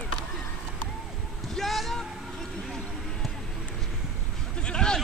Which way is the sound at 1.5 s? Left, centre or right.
Centre.